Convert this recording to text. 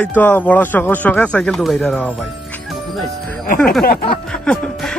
এই তো বড় শখে শখে সাইকেল তুকাইরা রে ভাই।